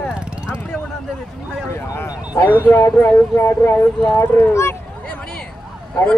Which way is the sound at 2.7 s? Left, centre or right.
Left.